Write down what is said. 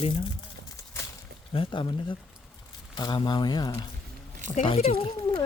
Na. Ah, tama na daw. Baka mamaya. Teka, teka, huwag mo muna.